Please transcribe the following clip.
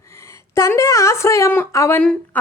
തന്റെ ആശ്രയം അവൻ.